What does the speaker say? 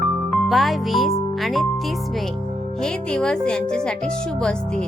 22 आणि 30 मे हे दिवस यांच्यासाठी शुभ असतील.